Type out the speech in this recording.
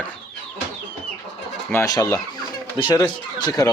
Maşallah. Dışarı çıkaralım.